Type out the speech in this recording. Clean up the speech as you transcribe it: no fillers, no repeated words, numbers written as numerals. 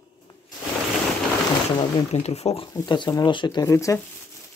Așa avem pentru foc. Uitați, am luat și o tărâță.